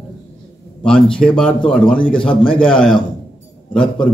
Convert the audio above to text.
5-6 बार तो आडवाणी जी के साथ मैं गया आया हूँ, रथ पर।